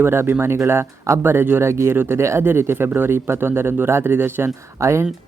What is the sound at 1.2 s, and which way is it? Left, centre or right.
Speech, right.